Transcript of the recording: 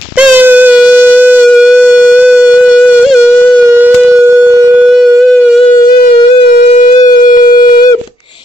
Beep.